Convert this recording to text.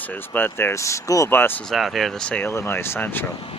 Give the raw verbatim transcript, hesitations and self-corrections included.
But there's school buses out here that say Illinois Central.